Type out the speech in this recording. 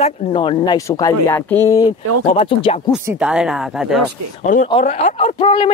Non nahi sukaldiakin, o batzuk jacuzzi eta dena dakate. Noski. Orduan, hor problema.